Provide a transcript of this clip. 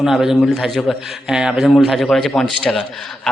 আবেদন মূল্য ধার্য করা হয়েছে 50 টাকা।